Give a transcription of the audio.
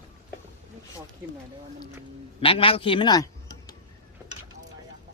ขอครีมหน่อยได้ว่ามัน แม็กแม็กก็ครีมให้หน่อย